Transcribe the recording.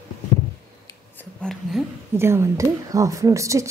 So பாருங்கள், இதான் வந்து half load stitch.